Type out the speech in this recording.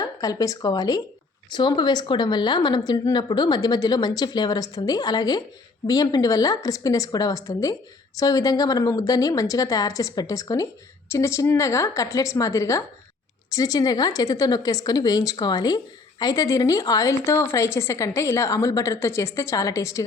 కలిపేసుకోవాలి. సోంపు వేసుకోవడం వల్ల మనం తింటున్నప్పుడు మధ్య మధ్యలో మంచి ఫ్లేవర్ వస్తుంది. అలాగే బియ్యం పిండి వల్ల క్రిస్పీనెస్ కూడా వస్తుంది. సో ఈ విధంగా మనము ముద్దని మంచిగా తయారు చేసి పెట్టేసుకొని చిన్న చిన్నగా కట్లెట్స్ మాదిరిగా చిన్న చిన్నగా చేతితో నొక్కేసుకొని వేయించుకోవాలి. అయితే దీనిని ఆయిల్తో ఫ్రై చేసే కంటే ఇలా అమూల్ బటర్తో చేస్తే చాలా టేస్టీగా.